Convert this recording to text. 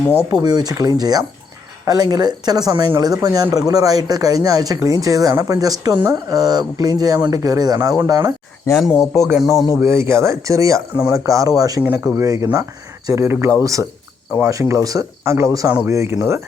Mop ഉപയോഗിച്ച് clean ചെയ്യാം. അല്ലെങ്കിൽ ചില സമയങ്ങളിൽ ഇതിപ്പോൾ ഞാൻ റെഗുലറായിട്ട് കഴിഞ്ഞ ആഴ്ച ക്ലീൻ ചെയ്തതാണ്. അപ്പം ജസ്റ്റ് ഒന്ന് ക്ലീൻ ചെയ്യാൻ വേണ്ടി കയറിയതാണ്. അതുകൊണ്ടാണ് ഞാൻ മോപ്പോ ഗണ്ണോ ഒന്നും ഉപയോഗിക്കാതെ ചെറിയ നമ്മുടെ കാർ വാഷിങ്ങിനൊക്കെ ഉപയോഗിക്കുന്ന ചെറിയൊരു gloves, washing gloves, ആ ഗ്ലൗസാണ് ഉപയോഗിക്കുന്നത്.